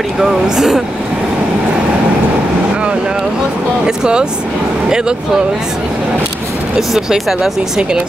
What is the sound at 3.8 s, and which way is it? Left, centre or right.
A woman's voice, centre.